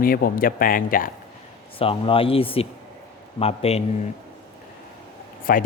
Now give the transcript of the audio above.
นี้ผมจะแปลงจาก 220 มาเป็น ไฟ